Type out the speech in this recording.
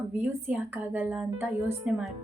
Views ಯಾಕಾಗಲ್ಲ ಅಂತ ಯೋಚನೆ ಮಾಡ್ತಾ.